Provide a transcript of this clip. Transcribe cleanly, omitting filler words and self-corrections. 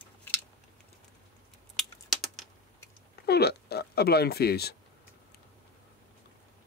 Oh look, a blown fuse.